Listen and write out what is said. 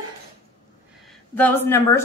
Those numbers